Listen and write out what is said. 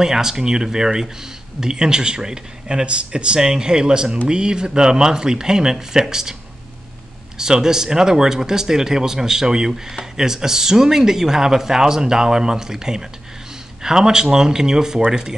Asking you to vary the interest rate, and it's saying, hey, listen, leave the monthly payment fixed. So this, in other words, what this data table is going to show you is, assuming that you have a $1,000 monthly payment, how much loan can you afford if the